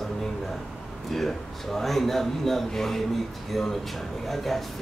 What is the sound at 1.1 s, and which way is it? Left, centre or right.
A man's voice, centre.